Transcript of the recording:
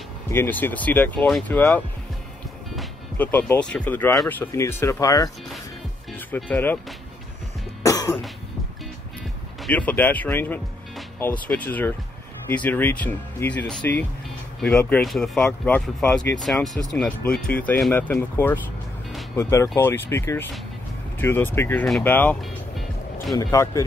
Again, you see the SeaDek flooring throughout. Flip up bolster for the driver, so if you need to sit up higher, you just flip that up. Beautiful dash arrangement. All the switches are easy to reach and easy to see. We've upgraded to the Rockford Fosgate sound system. That's Bluetooth, AM, FM, of course, with better quality speakers. Two of those speakers are in the bow, two in the cockpit.